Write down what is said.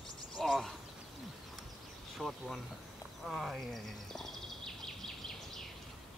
Oh, short one. Oh, yeah.